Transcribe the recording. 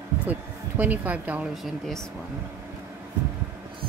Put $25 on this one.